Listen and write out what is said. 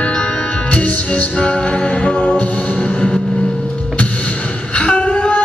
This is my home. How do I